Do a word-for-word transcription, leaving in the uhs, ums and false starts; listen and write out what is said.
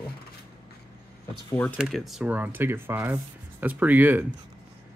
That's four tickets, so we're on ticket five. That's pretty good.